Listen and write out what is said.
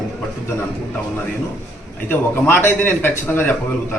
పట్టుద్దని అనుకుంటా ఉన్నా నేను. అయితే ఒక మాట అయితే నేను ఖచ్చితంగా చెప్పగలుగుతాను.